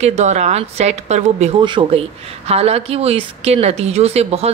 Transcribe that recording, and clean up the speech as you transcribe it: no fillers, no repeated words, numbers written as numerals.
के दौरान सेट पर वो बेहोश हो गई। हालांकि वो इसके नतीजों से बहुत